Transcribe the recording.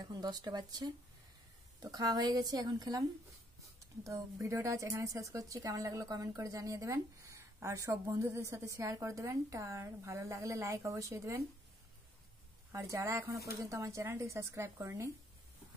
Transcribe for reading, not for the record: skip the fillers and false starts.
এখন 10টা বাজছে, তো খাওয়া হয়ে গেছে, এখন খেলাম। তো ভিডিওটা আজ এখানে শেষ করছি। কেমন লাগলো কমেন্ট করে জানিয়ে দেবেন, আর সব বন্ধুদের সাথে শেয়ার করে দেবেন। আর ভালো লাগলে লাইক অবশ্যই দেবেন। আর যারা এখনো পর্যন্ত আমার চ্যানেলটিকে সাবস্ক্রাইব করেনি।